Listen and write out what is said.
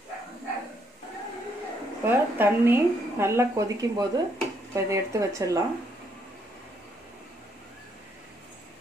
இப்போ தண்ணி நல்லா கொதிக்கும் போது இப்போ இதை எடுத்து வச்சிடலாம்.